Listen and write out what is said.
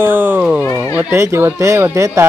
Ua teb ces ua teb, ua teb tas.